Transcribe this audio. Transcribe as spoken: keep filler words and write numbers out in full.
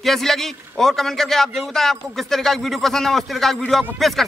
कैसी लगी, और कमेंट करके आप जरूर बताएं आपको किस तरीके की वीडियो पसंद है, उस तरीके की वीडियो आपको पेश कर।